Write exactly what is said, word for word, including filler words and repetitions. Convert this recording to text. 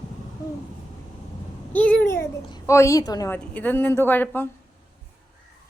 ഈ തുണി മതി. ഓ, ഈ തുണി മതി. ഇതൊന്നും എന്തു കുഴപ്പം?